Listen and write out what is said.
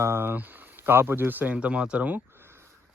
కాపు చూస్తే ఎంత మాత్రము.